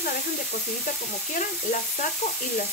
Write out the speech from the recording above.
La dejan de cocidita como quieran, la saco y la